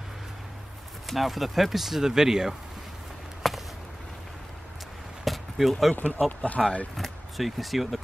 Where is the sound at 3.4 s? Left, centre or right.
Centre.